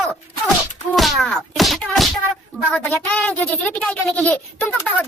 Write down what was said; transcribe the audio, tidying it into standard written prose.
बहुत बढ़िया, thank you JCB पिटाई करने के लिए। तुम तो बहुत।